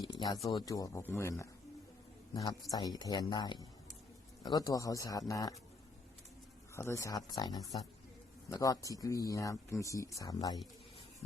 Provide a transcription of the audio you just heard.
ยาโซจั่วบวก10,000นะครับ ใส่แทนได้ แล้วก็ตัวเขาชาร์จนะ เขาจะชาร์จใส่นักสัตว์ แล้วก็ทิกวีนะครับเป็นคีสามใบ